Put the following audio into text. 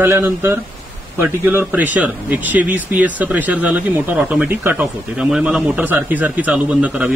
झाल्यानंतर particular pressure 120 PSचं pressure झालं की motor automatic cut off होते. त्यामुळे मला मोटर सारखी सारखी चालू बंद करावी.